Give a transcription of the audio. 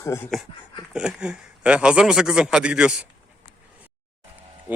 He, hazır mısın kızım? Hadi gidiyoruz.